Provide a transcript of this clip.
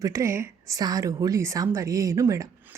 ಬಿಟ್ಟರೆ ಸಾರು, ಹುಳಿ, ಸಾಂಬಾರು ಏನೂ ಬೇಡ.